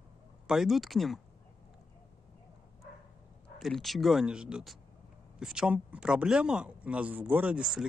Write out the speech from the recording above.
Пойдут к ним? Или чего они ждут? И в чем проблема у нас в городе с